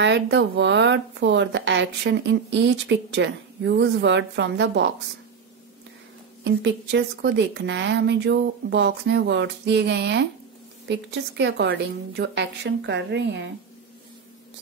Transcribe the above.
Write the word for the action in each picture. Use word from the box. In pictures को देखना है हमें, जो box में वर्ड्स दिए गए हैं पिक्चर्स के अकॉर्डिंग जो एक्शन कर रहे हैं।